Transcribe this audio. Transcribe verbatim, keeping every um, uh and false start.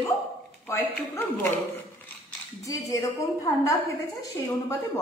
কয়েক টুকরো বরফ, যে যেরকম ঠান্ডা খেতে চায় সেই অনুপাতে।